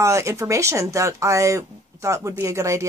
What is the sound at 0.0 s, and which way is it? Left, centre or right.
Speech, right.